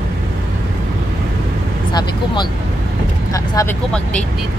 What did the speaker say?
Sabi ko mag-date date.